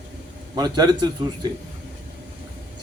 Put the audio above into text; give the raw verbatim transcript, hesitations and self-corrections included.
మన చరిత్ర చూస్తే.